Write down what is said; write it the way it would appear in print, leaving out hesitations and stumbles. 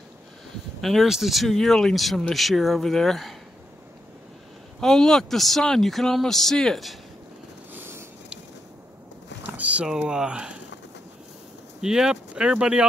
And there's the two yearlings from this year over there. Oh, look, the sun. You can almost see it. So, yep, everybody.